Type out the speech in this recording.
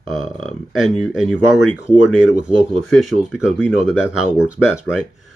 And you've already coordinated with local officials because we know that that's how it works best, right?